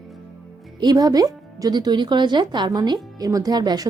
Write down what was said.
এইভাবে যদি তৈরি করা যায় তার মানে এর মধ্যে আর বেসন।